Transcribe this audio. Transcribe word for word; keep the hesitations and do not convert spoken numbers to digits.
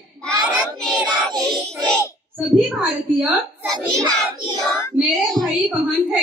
भारत मेरा देश है. सभी भारतीय सभी भारतीय मेरे भाई बहन है.